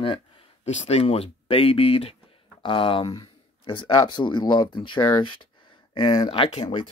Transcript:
This thing was babied. It's absolutely loved and cherished, and I can't wait to